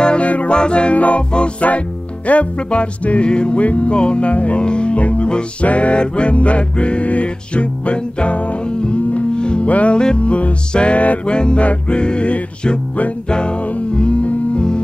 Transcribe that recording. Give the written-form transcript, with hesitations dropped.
It was an awful sight. Everybody stayed awake all night. It was sad when that great ship went down. Well, it was sad when that great ship went down.